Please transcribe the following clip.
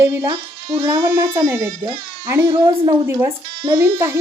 देवीला पूर्णावरणाचा नैवेद्य आणि रोज 9 दिवस नवीन काही.